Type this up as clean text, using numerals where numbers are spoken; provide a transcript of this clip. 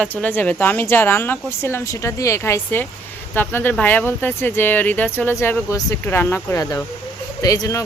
চলে যাবে। তো আমি যা রান্না করছিলাম সেটা দিয়ে খাইছে। তো আপনাদের ভাইয়া বলতেছে যে হৃদয় চলে যাবে, গোস একটু রান্না করে দাও। তো এই জন্য।